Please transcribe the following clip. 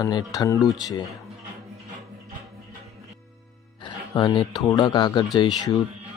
અને ઠંડુ છે. અને થોડાક આગળ જઈશું.